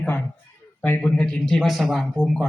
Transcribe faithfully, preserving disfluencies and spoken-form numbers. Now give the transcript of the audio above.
ก่อน ไปบุญกฐินที่วัดสว่างภูมิก่อน